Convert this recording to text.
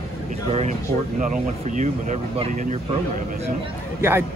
is very important, not only for you, but everybody in your program, isn't it? Yeah, I